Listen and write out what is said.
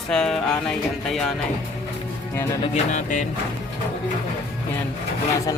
Sa anay, antay anay. Yan, lalagyan natin. Yan, punasan.